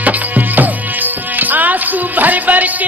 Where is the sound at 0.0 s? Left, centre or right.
Right.